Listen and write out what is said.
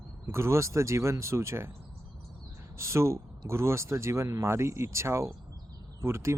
ગૃહસ્થ જીવન શું છે? શું ગૃહસ્થ જીવન મારી ઈચ્છાઓ પૂરતી?